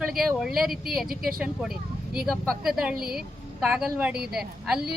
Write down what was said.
ಮಕ್ಕಳಿಗೆ ಒಳ್ಳೆ ರೀತಿ ಎಜುಕೇಷನ್ ಕೊಡಿ. ಈಗ ಪಕ್ಕದ ಹಳ್ಳಿ ಕಾಗಲ್ವಾಡಿ ಇದೆ, ಅಲ್ಲಿ.